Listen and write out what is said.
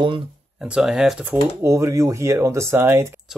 And so I have the full overview here on the side. So